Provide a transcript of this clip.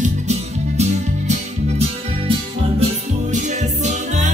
Cuando escuches sonar.